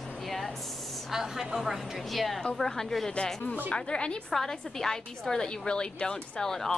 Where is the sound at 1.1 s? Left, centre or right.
Centre.